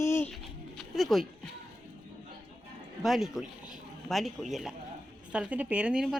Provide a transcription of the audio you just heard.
ഇത് കൊയ്, ബാലിക്കൊയ്, ബാലിക്കൊയ്യല്ല. സ്ഥലത്തിന്റെ പേരെന്തെങ്കിലും.